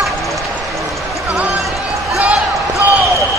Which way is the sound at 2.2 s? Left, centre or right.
Right.